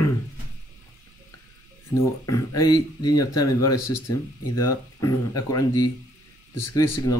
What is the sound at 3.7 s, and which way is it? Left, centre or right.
Speech, left.